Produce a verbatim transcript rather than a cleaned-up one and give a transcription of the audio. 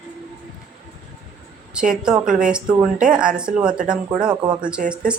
చేత్తో ఒకరు వేస్తూ ఉంటే అరిసెలు ఒత్తడం కూడా ఒక ఒకరు చేస్తే.